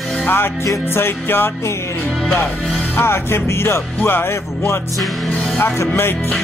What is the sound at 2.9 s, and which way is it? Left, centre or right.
Music, left.